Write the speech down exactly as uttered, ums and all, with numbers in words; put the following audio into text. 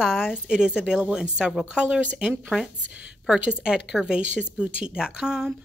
Size. It is available in several colors and prints. Purchase at curvaceous boutique dot com.